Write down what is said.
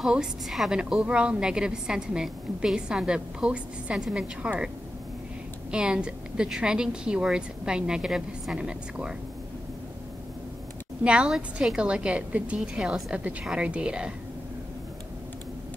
Posts have an overall negative sentiment based on the post sentiment chart and the trending keywords by negative sentiment score. Now let's take a look at the details of the chatter data.